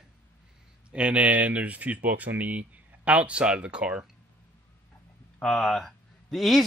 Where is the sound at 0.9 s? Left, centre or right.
Right.